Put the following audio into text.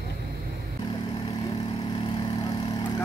(no speech)